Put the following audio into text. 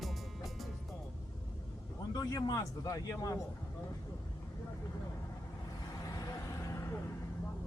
Воно є Мазда, да, є Мазда. Хорошо.